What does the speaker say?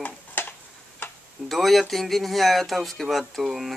2 या 3 दिन ही आया था, उसके बाद तो।